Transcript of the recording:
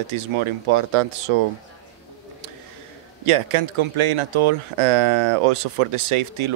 That is more important. So yeah, can't complain at all. Also for the safety.